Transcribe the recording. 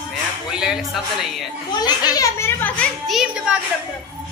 मैं बोलने के लिए शब्द नहीं है। बोलने के लिए मेरे पास है जीभ दबा के रखना।